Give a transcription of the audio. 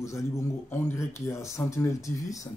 Bozali bongo en direct ya Sentinelle TV.